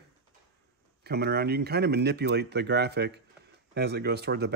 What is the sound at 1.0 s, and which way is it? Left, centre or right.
Speech, right.